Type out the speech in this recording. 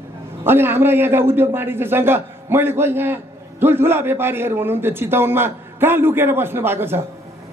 अनि हाम्रा यहाँका उद्योग वाणिज्य सङ्घका मैले खोइ यहाँ ठुल्ठुला व्यापारीहरू हुनुहुन्थ्यो चितवनमा, कहाँ लुकेर बस्नु भएको छ?